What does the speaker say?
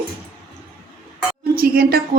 চিকেনটা।